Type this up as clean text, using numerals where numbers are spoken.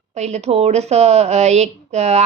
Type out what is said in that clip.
पहिलं थोडंसं एक.